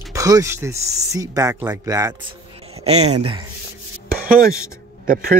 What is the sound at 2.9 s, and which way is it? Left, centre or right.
Speech, right.